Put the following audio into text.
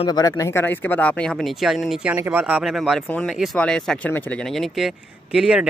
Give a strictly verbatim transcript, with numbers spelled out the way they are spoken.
पे वर्क नहीं कर रहा। इसके बाद आपने यहाँ पे नीचे आ जाना। नीचे आने के बाद आपने अपने मोबाइल फ़ोन में इस वाले सेक्शन में चले जाना, यानी कि क्लियर।